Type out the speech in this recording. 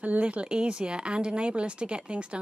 A little easier and enable us to get things done.